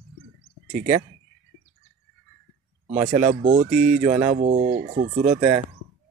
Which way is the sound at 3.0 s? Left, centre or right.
Right.